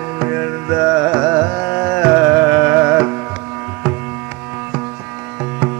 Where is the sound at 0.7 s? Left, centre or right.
Right.